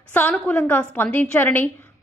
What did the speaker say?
సానుకూలంగా స్పందించారని.